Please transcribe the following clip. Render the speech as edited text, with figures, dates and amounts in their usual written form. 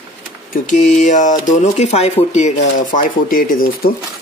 क्योंकि दोनों की 548 है दोस्तों।